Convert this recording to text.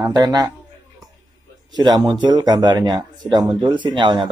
Antena sudah muncul gambarnya, sudah muncul sinyalnya.